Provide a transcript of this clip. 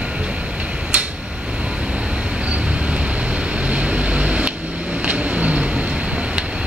(no speech)